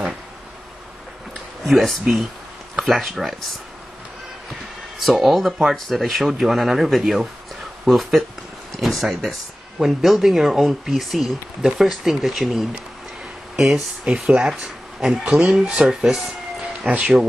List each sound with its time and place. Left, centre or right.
1.6 s speech: centre
4.9 s speech: centre
14.0 s speech: centre